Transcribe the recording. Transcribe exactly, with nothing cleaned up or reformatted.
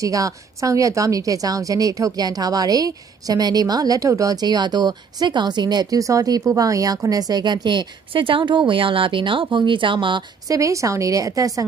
ကဆောင်ရွက်သွားမည်ဖြစ်ကြောင်းယနေ့ထုတ်ပြန်ထားပါတယ်။ယမန်နေ့မှာလက်ထုတ်တော်ကျေးရွာသို့စစ်ကောင်စီနဲ့ပျူစောထီးပူးပေါင်းအင်အားရှစ်ဆယ်ခန့်ဖြင့်စစ်ကြောင်းထိုးဝင်ရောက်လာပြီးနောက်ဘုန်းကြီးကျောင်းမှာစစ်ဘေးရှောင်နေတဲ့အသက်